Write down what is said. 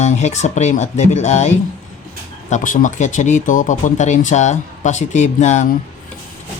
Hexaframe at Devil Eye. Tapos umakyat siya dito, papunta rin sa positive ng